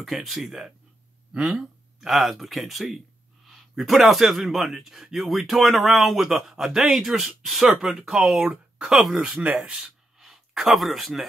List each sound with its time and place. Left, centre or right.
0.0 s speech: centre
1.3 s speech: right
1.6 s speech: centre; by 8.5 s right
8.9 s speech: centre
9.3 s speech: right
9.7 s a sound: centre
10.2 s speech: centre